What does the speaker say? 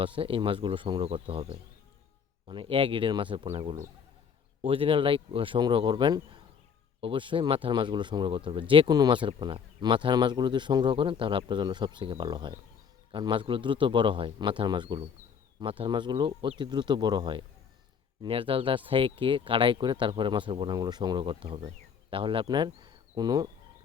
আছে, এই মাছগুলো সংগ্রহ করতে হবে। মানে এক গ্রেডের মাছের পোনাগুলো অরিজিনালটাই সংগ্রহ করবেন। অবশ্যই মাথার মাছগুলো সংগ্রহ করতে হবে। যে কোনো মাছের পোনা মাথার মাছগুলো যদি সংগ্রহ করেন তাহলে আপনার জন্য সবথেকে ভালো হয়, কারণ মাছগুলো দ্রুত বড় হয়। মাথার মাছগুলো অতি দ্রুত বড় হয়। নেজালদা ছাইকে কাড়াই করে তারপরে মাছের পোনাগুলো সংগ্রহ করতে হবে, তাহলে আপনার কোনো।